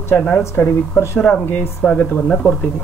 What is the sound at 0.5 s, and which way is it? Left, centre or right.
Speech, left.